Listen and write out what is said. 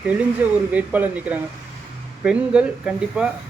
தெளிஞ்ச ஒரு வேட்பாளர் நிற்கிறாங்க. பெண்கள் கண்டிப்பாக.